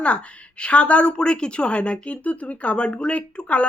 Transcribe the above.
না, সাদার উপরে কিছু হয় না, কিন্তু তুমি কাবার্ডগুলো একটু কালার।